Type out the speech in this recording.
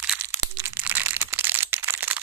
(no speech)